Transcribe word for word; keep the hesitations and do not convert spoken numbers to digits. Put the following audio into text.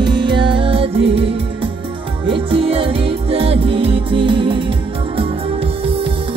E tiare Tahiti.